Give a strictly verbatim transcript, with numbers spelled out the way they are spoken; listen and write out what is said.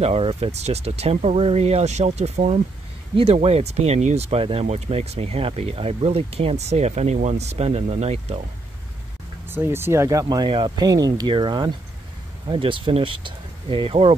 Or if it's just a temporary uh, shelter for them. Either way, it's being used by them, which makes me happy. I really can't say if anyone's spending the night, though. So you see I got my uh, painting gear on. I just finished a horrible